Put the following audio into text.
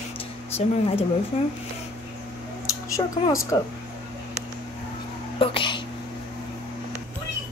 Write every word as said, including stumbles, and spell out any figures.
Somewhere like the room? Sure, come on, let's go. Okay.